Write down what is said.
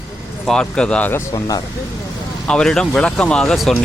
பார்க்கதாக சொன்னார். அவரிடம் விளக்கமாக சொன்னேன்.